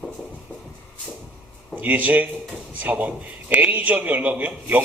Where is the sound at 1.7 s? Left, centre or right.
Right.